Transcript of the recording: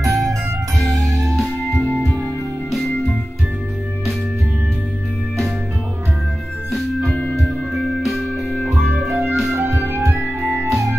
(no speech)